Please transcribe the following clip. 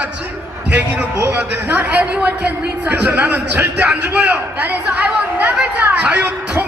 같지? 대기는 뭐가 돼? Not anyone can lead such a 그래서 나는 절대 안 죽어요. That is, I will never die. 자유통.